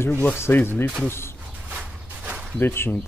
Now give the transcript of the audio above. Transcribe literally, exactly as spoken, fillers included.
vírgula seis litros de tinta.